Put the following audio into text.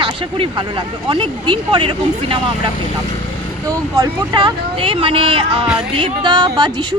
আশা করি ভালো লাগবে। অনেক দিন পর এরকম সিনেমা আমরা পেলাম। তো গল্পটাতে মানে দেবদা বা যিশু।